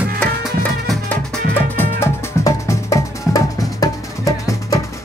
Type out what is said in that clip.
(no speech)